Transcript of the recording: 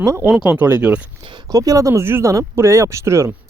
Mı? Onu kontrol ediyoruz. Kopyaladığımız cüzdanı buraya yapıştırıyorum.